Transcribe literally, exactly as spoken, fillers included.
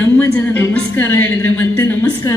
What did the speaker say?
ನಮ್ಮ ಜನ ನಮಸ್ಕಾರ ಹೇಳಿದ್ರೆ ಮತ್ತೆ ನಮಸ್ಕಾರ.